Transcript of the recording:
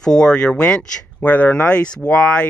for your winch, where they're nice wide.